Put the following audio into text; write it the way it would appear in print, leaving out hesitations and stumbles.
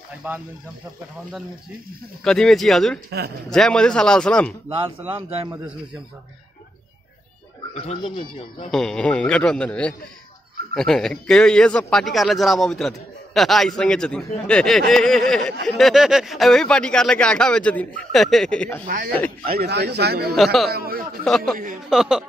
आइ बांध हम सब गठबंधन में छी। कथी में छी हजुर? जय मधेश लाल सलाम। लाल सलाम जय मधेश में छी हम सब। गठबंधन में छी हम सब। गठबंधन में कहियो ये सब पार्टी कार्यालय जराब अबैत रहथिन, आइ संगे छथिन, आइ वही पार्टी कार्यालय के आगाँ में छथिन।